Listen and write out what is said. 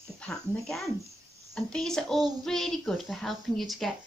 The pattern again. And these are all really good for helping you to get